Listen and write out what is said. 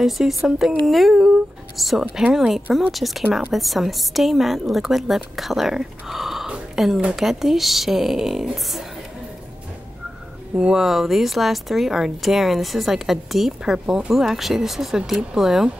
I see something new. So apparently Rimmel just came out with some Stay Matte Liquid Lip Color. And look at these shades. Whoa, these last three are daring. This is like a deep purple. Ooh, actually this is a deep blue.